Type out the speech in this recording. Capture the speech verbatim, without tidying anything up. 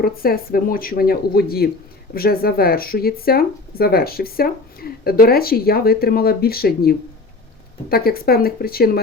Процес вимочування у воді вже завершується, завершився. До речі, я витримала більше днів. Так як з певних причин.